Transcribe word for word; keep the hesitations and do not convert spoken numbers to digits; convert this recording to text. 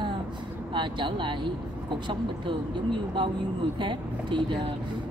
À, trở lại cuộc sống bình thường giống như bao nhiêu người khác thì.